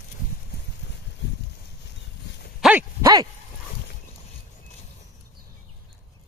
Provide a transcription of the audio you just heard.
Hey! Hey!